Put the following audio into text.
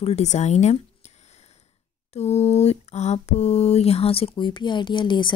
Design है। तो आप यहाँ से कोई भी आइडिया ले सकते।